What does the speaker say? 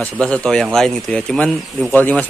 11 atau yang lain gitu ya. Cuman kalau 5